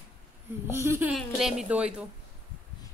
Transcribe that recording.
Creme doido.